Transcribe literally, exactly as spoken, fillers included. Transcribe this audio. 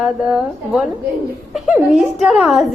বল mister.